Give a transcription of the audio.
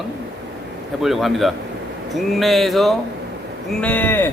해보려고 합니다. 국내.